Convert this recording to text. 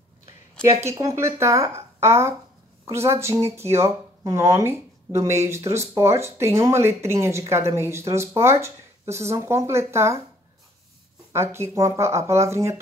E aqui completar a cruzadinha aqui, ó, o nome do meio de transporte, tem uma letrinha de cada meio de transporte, vocês vão completar aqui com a palavrinha.